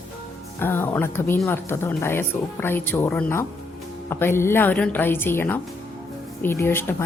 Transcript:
ഉണക്കമീൻ വറുത്തതുണ്ടായ സൂപ്പറായി ചോറുണ്ണാം. അപ്പോൾ എല്ലാവരും ട്രൈ ചെയ്യണം. വീഡിയോ ഇഷ്ടമായി.